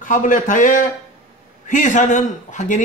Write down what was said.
카브레타의 회사는 확연히.